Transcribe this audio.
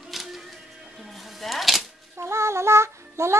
You want to hug that? La la la la la.